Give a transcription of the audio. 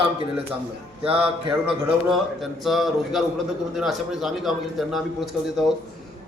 काम केलेलं आहे चांगलं. त्या खेळाडूंना घडवणं, त्यांचा रोजगार उपलब्ध करून देणं, अशा प्रकारे चांगली कामं केली, त्यांना आम्ही पुरस्कार देत आहोत.